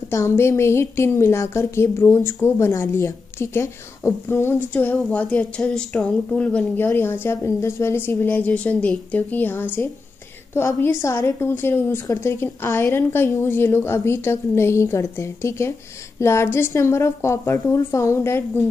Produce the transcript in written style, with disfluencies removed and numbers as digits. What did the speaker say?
तांबे में ही टिन मिला करके ब्रोंज को बना लिया, ठीक है। और ब्रोंज जो है वो बहुत ही अच्छा स्ट्रॉन्ग टूल बन गया। और यहाँ से आप Indus valley civilisation देखते हो कि यहाँ से, तो अब ये सारे टूल्स ये लोग यूज़ करते हैं, लेकिन आयरन का यूज़ ये लोग अभी तक नहीं करते हैं, ठीक है। Largest number of copper tool found at.